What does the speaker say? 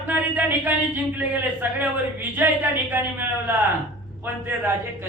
त्या ठिकाणी जिंकले गेले, सगळ्यावर विजय त्या ठिकाणी मिळवला. पण ते राजे.